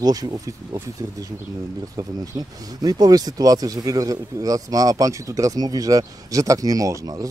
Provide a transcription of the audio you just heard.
Zgłosił oficer dyżurny Mirosław Wewnętrzny. No i powie sytuację, że wiele razy ma, a pan ci tu teraz mówi, że tak nie można.